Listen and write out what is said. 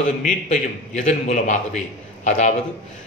மீட்பையும் எதன் மூலமாகவே, அதாவது